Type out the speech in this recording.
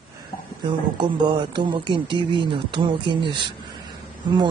どうもこんばんは、ともきん TV のともきんです。もう。